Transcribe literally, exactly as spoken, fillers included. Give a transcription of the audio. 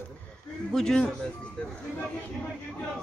Bu gün.